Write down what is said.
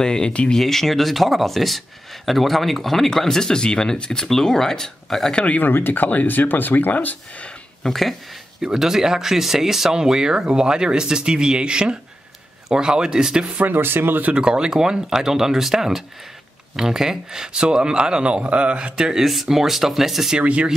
A deviation here. Does it talk about this? And what? How many grams is this even? It's blue, right? I cannot even read the color. 0.3 grams. Okay. Does it actually say somewhere why there is this deviation? Or how it is different or similar to the garlic one? I don't understand. Okay, so I don't know. There is more stuff necessary here.